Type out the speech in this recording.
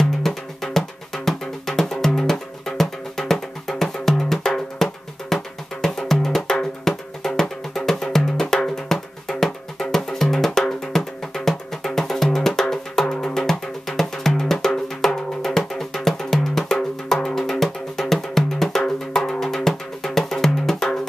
(no speech)